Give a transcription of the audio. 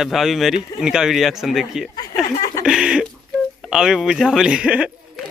भाभी मेरी, इनका भी रिएक्शन देखिए। अभी बुझा बोलिए।